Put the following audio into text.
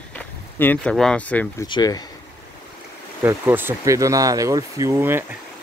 Niente, qua è un semplice percorso pedonale col fiume.